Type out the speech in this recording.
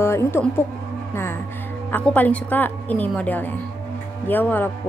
Ini tuh empuk. Nah, aku paling suka ini modelnya. Dia walaupun